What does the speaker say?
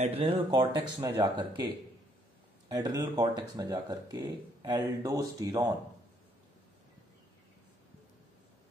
Adrenal cortex में जाकर के, एड्रिनल कॉर्टेक्स में जाकर के एल्डोस्टेरोन।